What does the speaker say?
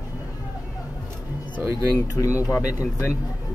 So we're going to remove our battery and then.